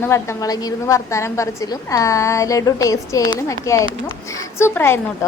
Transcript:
വട്ടം വളഞ്ഞിരുന്ന് വർത്താനം പറച്ചിലും ലഡു ടേസ്റ്റ് ചെയ്യലും ഒക്കെ ആയിരുന്നു. സൂപ്പറായിരുന്നു കേട്ടോ.